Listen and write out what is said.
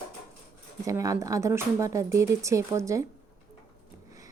যে আমি আদা রসুন বাটা দিয়ে দিচ্ছি এই পর্যায়ে।